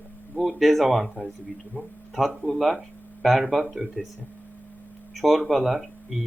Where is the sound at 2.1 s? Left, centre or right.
Centre.